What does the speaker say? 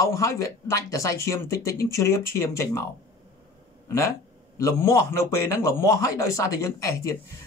ងហើយវាដាច់សរសៃឈាមតិចតិចហ្នឹង ជ្រាបឈាមចេញមកណា លមាស់នៅពេលហ្នឹងលមាស់ហើយ ដោយសារតែយើងអេះទៀត។